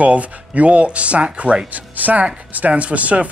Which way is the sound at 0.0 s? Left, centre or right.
Right.